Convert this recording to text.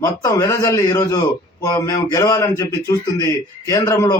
మొత్తం వెదజల్లి ఈరోజు మేము గెలవాలని చెప్పి చూస్తుంది. కేంద్రంలో.